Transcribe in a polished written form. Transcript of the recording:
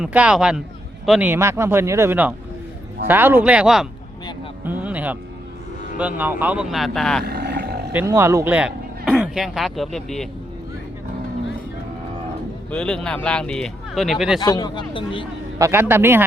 9,000ตัวนี้มักน้ำเพลินอยู่เด้อพี่น้อง สาวลูกแรกความ แม่นครับ นี่ครับ เบื้องเงาเขาเบื้องหน้าตา เป็นงัวลูกแรก แข้งขาเกือบเรียบดีเบื้อเรื่องน้ำล่างดี ตัวนี้เป็นได้ซุ้ง ครับตรงนี้ ประกันตามนี้ให